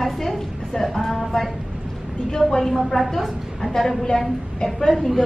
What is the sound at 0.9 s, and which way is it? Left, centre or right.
Speech, centre.